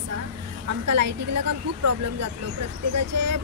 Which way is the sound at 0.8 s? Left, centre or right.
Right.